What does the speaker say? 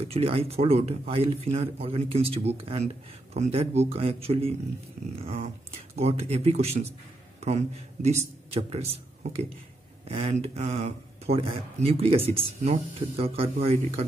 Actually, I followed IL Feener organic chemistry book, and from that book I actually got every question from these chapters. Okay, and for nucleic acids, not the carbohydrate.